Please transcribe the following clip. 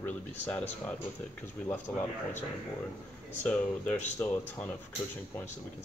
Really be satisfied with it because we left a lot of points on the board. So there's still a ton of coaching points that we can.